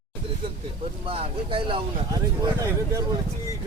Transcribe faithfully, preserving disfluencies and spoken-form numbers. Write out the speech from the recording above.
तरी चालतंय. पण मागे काय लावू नका. अरे कोण नाही रे त्या रोडची.